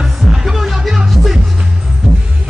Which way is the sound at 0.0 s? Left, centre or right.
Centre.